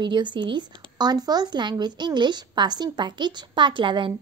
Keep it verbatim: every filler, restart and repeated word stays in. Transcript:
Video series on First Language English Passing Package Part eleven.